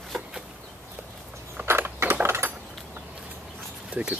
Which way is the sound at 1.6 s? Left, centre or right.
Right.